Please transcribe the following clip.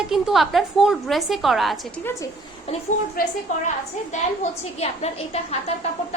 কিন্তু আপনার ফুল ড্রেসে করা আছে, ঠিক আছে? মানে ফুল ড্রেসে করা আছে। দেন হচ্ছে কি আপনার এটা হাতার কাপড়টা।